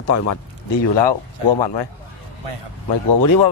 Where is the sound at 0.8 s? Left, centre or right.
Left.